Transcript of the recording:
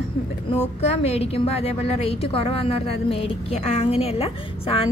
നോക്കുക മേടിക്കുമ്പോൾ. അതേപോലെ റേറ്റ് കുറവാന്ന് പറഞ്ഞാൽ അത് മേടിക്കുക, അങ്ങനെയല്ല. സാധനം.